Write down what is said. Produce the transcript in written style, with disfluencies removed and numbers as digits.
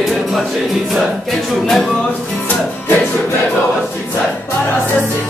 Tlačenice, Kečup nebo hořčice, kečup nebo hořčice, para se si.